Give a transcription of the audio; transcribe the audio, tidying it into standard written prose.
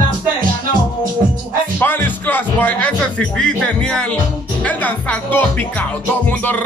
Spanish Class by SSCD Daniel, el danzar todo picado, todo el mundo.